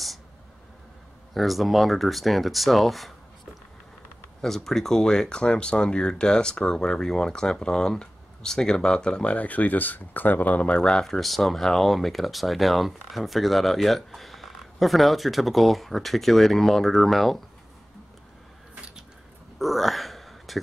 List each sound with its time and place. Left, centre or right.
1.3 s speech: centre
4.4 s speech: centre; by 10.7 s left
10.7 s speech: centre
19.6 s a sound: centre